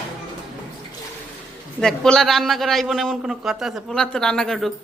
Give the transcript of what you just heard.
দেখ পোলা রান্না করে আইব না এমন কোনো কথা আছে? পোলা তো রান্না করে ঢুক।